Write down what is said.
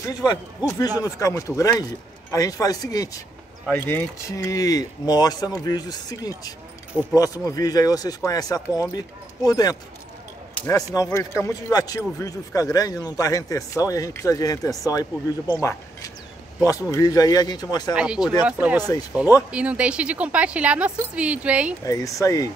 O vídeo não ficar muito grande, a gente faz o seguinte, a gente mostra no vídeo seguinte. O próximo vídeo aí vocês conhecem a Kombi por dentro, né? Senão vai ficar muito enjoativo, o vídeo fica grande, não tá retenção e a gente precisa de retenção aí pro vídeo bombar. Próximo vídeo aí a gente mostra ela por dentro pra vocês, falou? E não deixe de compartilhar nossos vídeos, hein? É isso aí.